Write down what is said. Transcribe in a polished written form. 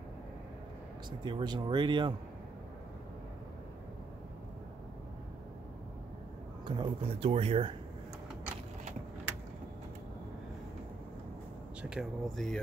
Looks like the original radio. I'm gonna open the door here. Check out all the